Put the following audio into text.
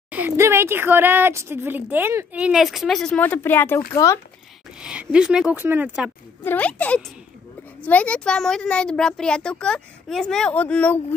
Здравейте, хора, честит Великден и днес сме с моята приятелка. Вижме колко сме на цап. Здравейте! Здравейте, това е моята най-добра приятелка. Ние сме от много.